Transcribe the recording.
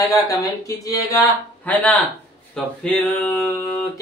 Comment कीजिएगा, है ना। तो फिर।